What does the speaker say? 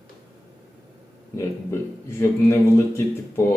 Якби, щоб не влетіти по.